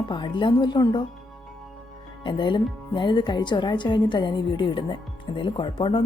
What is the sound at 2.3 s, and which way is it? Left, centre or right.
Speech, centre.